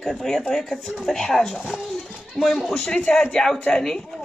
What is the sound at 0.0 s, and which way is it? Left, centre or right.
Speech, centre.